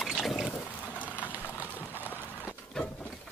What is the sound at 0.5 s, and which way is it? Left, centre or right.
Boat, left.